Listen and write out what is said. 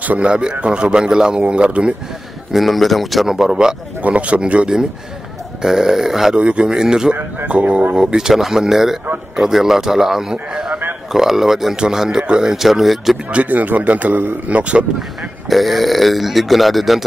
Sonnaaɓe, kono to bannge laamu ngu ngardumi. Min noon mbiyetee ko Ceerno Baro Ba, ko Nouakchott njooɗiimi. E haade o yoki mi innito ko ɓii Ceerno Ahmad Neere, radiyallahu taala anhu. Ko Allah waɗi en toon hannde, ko enen Ceerno joƴƴini toon dental Nouakchott, e ligganaade dental.